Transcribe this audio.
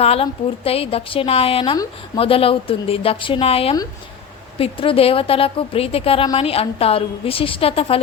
కాలం పూర్తయి దక్షిణాయనం మొదలవుతుంది. దక్షిణాయనం పితృదేవతలకు ప్రీతికరమని అంటారు. విశిష్టత.